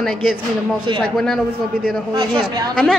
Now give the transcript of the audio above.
That gets me the most. It's like we're not always going to be there to hold your hand. I'm not.